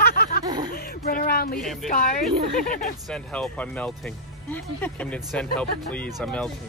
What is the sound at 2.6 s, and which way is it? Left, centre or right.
Speech, left.